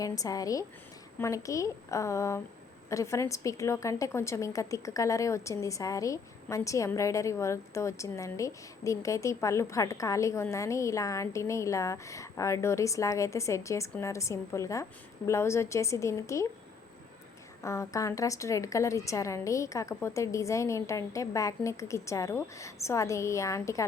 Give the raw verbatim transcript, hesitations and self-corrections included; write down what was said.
And sari మనకి reference పిక్లో కంటే కొంచెం ఇంకా థిక్ కలరే వచ్చింది శారీ. మంచి ఎంబ్రాయిడరీ వర్క్తో వచ్చిందండి. దీనికైతే ఈ పళ్ళు పాటు ఖాళీగా ఉందని ఇలా ఆంటీనే ఇలా డోరీస్ లాగా అయితే సెట్ చేసుకున్నారు సింపుల్గా. బ్లౌజ్ వచ్చేసి దీనికి contrast red colour ఇచ్చారండి. కాకపోతే డిజైన్ ఏంటంటే బ్యాక్ నెక్కి ఇచ్చారు. సో అది ఆంటీకి.